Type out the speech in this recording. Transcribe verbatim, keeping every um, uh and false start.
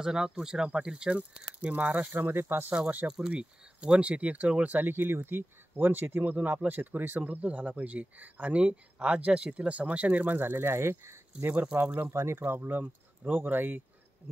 माझं नाव तुळशीराम पाटील चंद. मी महाराष्ट्रामध्ये पाच सहा वर्षापूर्वी वन शेती एक चळवळ चालू केली होती. वन शेतीमधून आपला शेतकरी समृद्ध झाला पाहिजे आणि आज ज्या शेतीला समस्या निर्माण झालेल्या आहे, लेबर प्रॉब्लेम, पाणी प्रॉब्लेम, रोगराई.